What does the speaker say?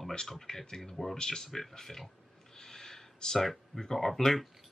The most complicated thing in the world, it's just a bit of a fiddle. So we've got our blue.